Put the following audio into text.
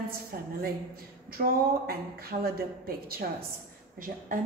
Family. Draw and color the pictures. Takže.